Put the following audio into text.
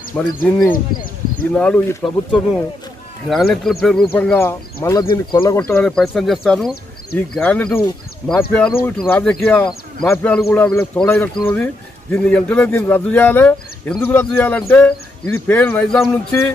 మరి దీన్ని ఈనాడు ఈ ప్రభుత్వము గ్రానైట్ల పేరు రూపంగా మళ్ళీ దీన్ని కొల్లగొట్టాలనే ప్రయత్నం చేస్తారు. ఈ గ్రానైట్ మాఫియాలు ఇటు రాజకీయ మాఫియాలు కూడా వీళ్ళకి తోడైనట్టున్నది. దీన్ని వెంటనే దీన్ని రద్దు చేయాలి. ఎందుకు రద్దు చేయాలంటే ఇది పేరు నైజాం నుంచి.